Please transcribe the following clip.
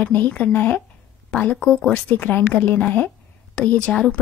नहीं करना है, पालक को कोर्सली ग्राइंड कर लेना है। तो ये जार ऊपर।